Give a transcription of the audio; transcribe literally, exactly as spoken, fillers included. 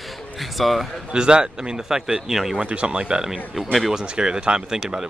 So does that, I mean, the fact that, you know, you went through something like that, I mean, it, maybe it wasn't scary at the time, but thinking about it,